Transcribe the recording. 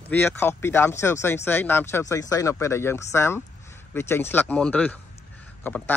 វាខុសពីដើមឈើផ្សេងផ្សេងដើមឈើផ្សេងផ្សេងនៅពេលដែលយើងផ្សាំវាចេញស្លឹកមុនឬក៏ប៉ុន្តែ។